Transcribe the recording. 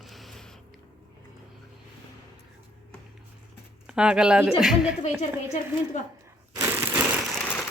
ಆಗಲ್ಲ ಅದು. ಈ ಚರ್ಕ್ ಬಂದು ಎತ್ತು, ಈ ಚರ್ಕ, ಈ ಚರ್ಕ ನಿಂತ್ಕೋ.